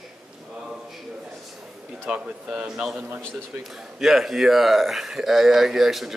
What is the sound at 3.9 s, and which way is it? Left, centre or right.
Speech, centre.